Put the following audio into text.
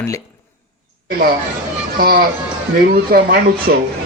हा नेरूळचा मांड उत्सव.